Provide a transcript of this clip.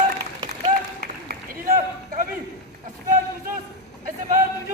Dan inilah kami pasukan khusus SMA 7.